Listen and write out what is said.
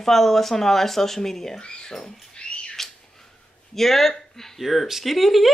Follow us on all our social media. So, yerp. Yerp. Skitty.